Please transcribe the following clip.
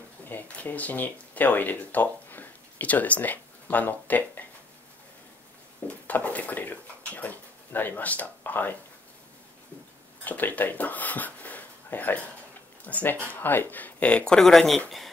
ケージに手を入れると一応ですね、乗って食べてくれるようになりました。はい。ちょっと痛いな。はいはい。ですね。はい。これぐらいに。